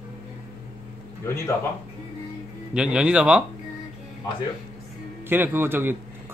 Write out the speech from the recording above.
연희다방? 연희다방? 아세요? 걔네 그거 저기.